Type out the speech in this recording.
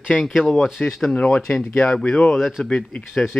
10 kilowatt system that I tend to go with, oh, that's a bit excessive.